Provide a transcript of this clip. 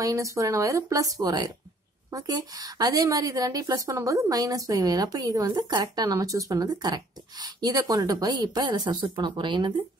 -4 என்ன ஆயிரும்? +4 ஆயிரும். ஓகே, அதே மாதிரி இது ரெண்டையும் ப்ளஸ் பண்ணும்போது -5 ஆயிரும். அப்போ இது வந்து கரெக்டாக நம்ம சூஸ் பண்ணது கரெக்ட். இதை கொண்டுட்டு போய் இப்போ இதில் சப்ஸ்டியூட் பண்ண போகிறோம். என்னது?